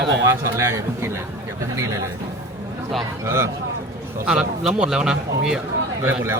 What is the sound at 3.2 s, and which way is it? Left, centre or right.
Speech, right.